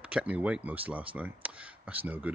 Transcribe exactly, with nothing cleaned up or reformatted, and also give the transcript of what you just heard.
Kept me awake most last night. That's no good.